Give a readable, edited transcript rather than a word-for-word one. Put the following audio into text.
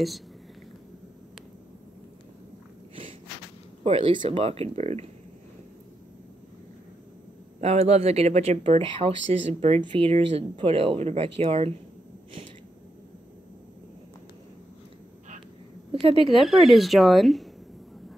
Or at least a mockingbird. I would love to get a bunch of bird houses and bird feeders and put it over the backyard. Look how big that bird is, John.